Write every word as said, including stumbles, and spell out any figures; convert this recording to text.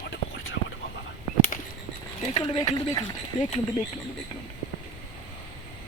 ബേക്കിലുണ്ട്, ബേക്കിലുണ്ട്, ബേക്കിലുണ്ട്, ബേക്കിലുണ്ട്, ബേക്കിലുണ്ട്, ബേക്കിലുണ്ട്.